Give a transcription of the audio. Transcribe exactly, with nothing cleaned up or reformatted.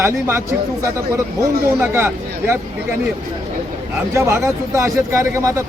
झाली मागची चूक आता परत होऊन देऊ नका. या ठिकाणी आमच्या भागात सुद्धा असेच कार्यक्रम आता.